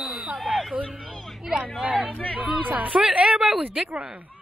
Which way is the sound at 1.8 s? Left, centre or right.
Right.